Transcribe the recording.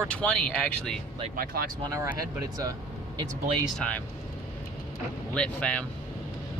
4:20 actually. Like my clock's 1 hour ahead, but it's blaze time. Lit, fam.